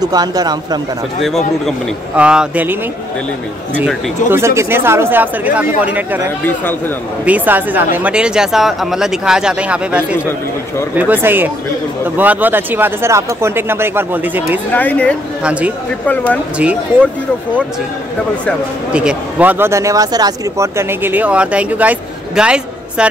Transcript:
दुकान का नाम, फर्म का नाम? Sachdeva fruit company. Delhi में? दिल्ली में। C30। तो सर कितने सालों से आप सर के साथ में कोऑर्डिनेट कर रहे हैं? 20 साल से जानता हूँ। 20 साल से जानते हैं। मटेरियल जैसा मतलब दिखाया जाता है यहाँ पे वैसे? बिल्कुल सर, बिल्कुल श्योर, बिल्कुल सही है। बिल्कुल। तो बहुत बहुत अच्छी बात है सर। आपका कॉन्टैक्ट नंबर एक बार बोल दीजिए प्लीज। 98 हाँ जी 111 जी 404 जी 77। ठीक है, बहुत बहुत धन्यवाद सर आज की रिपोर्ट करने के लिए और thank you guys. Sir.